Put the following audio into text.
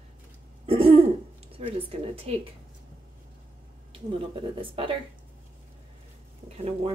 So we're just going to take a little bit of this butter and kind of warm.